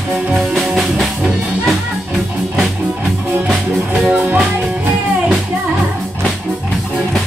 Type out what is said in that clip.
君は靴を履いていた。